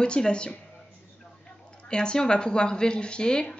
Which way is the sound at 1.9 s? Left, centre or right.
Left.